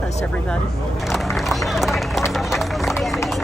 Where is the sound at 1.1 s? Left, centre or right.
Centre.